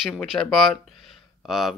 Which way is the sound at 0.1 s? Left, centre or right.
Centre.